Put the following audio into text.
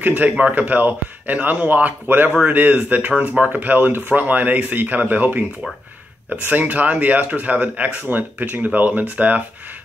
Can take Mark Appel and unlock whatever it is that turns Mark Appel into frontline ace that you kind of been hoping for. At the same time, the Astros have an excellent pitching development staff.